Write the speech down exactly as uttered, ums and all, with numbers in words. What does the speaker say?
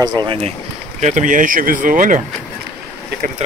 На ней. При этом я еще везу Олю и контролирую.